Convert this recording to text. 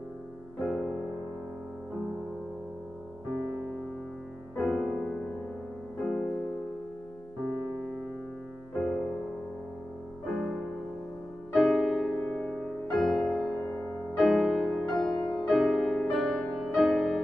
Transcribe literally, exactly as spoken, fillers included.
(no speech)